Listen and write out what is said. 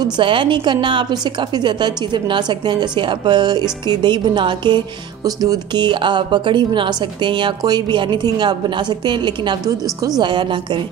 दूध ज़ाया नहीं करना, आप उससे काफ़ी ज़्यादा चीज़ें बना सकते हैं। जैसे आप इसकी दही बना के उस दूध की आप कढ़ी बना सकते हैं या कोई भी एनीथिंग आप बना सकते हैं, लेकिन आप दूध उसको ज़ाया ना करें।